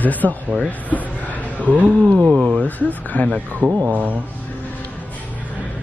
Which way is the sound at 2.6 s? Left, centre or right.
Left.